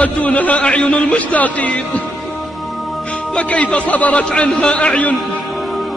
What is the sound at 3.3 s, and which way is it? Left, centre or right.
Speech, centre.